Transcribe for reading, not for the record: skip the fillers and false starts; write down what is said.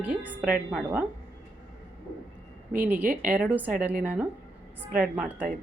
Spread ಮಾಡುವ. ಮೀನಿಗೆ ಎರಡು ಸೈಡಲ್ಲಿ ನಾನು ಸ್ಪ್ರೆಡ್ ಮಾಡ್ತಾ ಇದ್ದೇನೆ.